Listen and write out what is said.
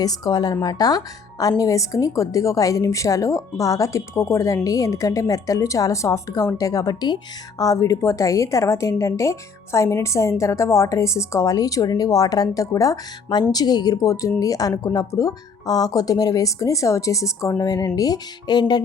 వేసుకోవాలన్నమాట. అన్నీ వేసుకుని కొద్దిగా ఒక 5 నిమిషాలు బాగా తిప్పుకోకూడదండి, ఎందుకంటే మెత్తళ్ళు చాలా సాఫ్ట్గా ఉంటాయి కాబట్టి విడిపోతాయి. తర్వాత ఏంటంటే 5 మినిట్స్ అయిన తర్వాత వాటర్ వేసేసుకోవాలి. చూడండి, వాటర్ అంతా కూడా మంచిగా ఎగిరిపోతుంది అనుకున్నప్పుడు కొత్తిమీర వేసుకుని సర్వ్ చేసేసుకోవడమేనండి. ఏంటంటే.